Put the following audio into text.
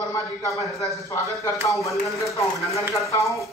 वर्मा जी का मैं हृदय से स्वागत करता हूं, वंदन करता हूं, अभिनंदन करता हूं।